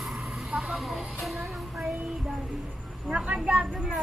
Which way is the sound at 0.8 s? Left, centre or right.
Centre.